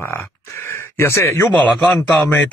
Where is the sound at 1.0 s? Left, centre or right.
Left.